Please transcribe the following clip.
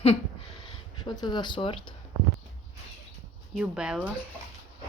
Що це за сорт? Юбелла.